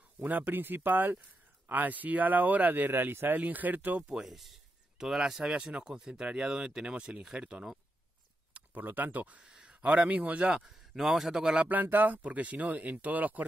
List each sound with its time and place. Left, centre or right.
0.2 s speech: right
3.3 s speech: right
4.1 s speech: centre; by 7.6 s right
8.5 s speech: right
9.4 s a sound: centre
9.8 s a man's voice: right
10.5 s speech: centre
11.4 s a man's voice: right
11.7 s speech: right
12.2 s speech: right